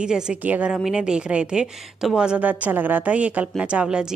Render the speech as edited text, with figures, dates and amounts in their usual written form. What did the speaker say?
जैसे कि अगर हम इन्हें देख रहे थे तो बहुत ज़्यादा अच्छा लग रहा था। ये कल्पना चावला जी।